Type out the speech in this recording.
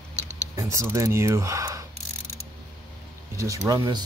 And so then you just run this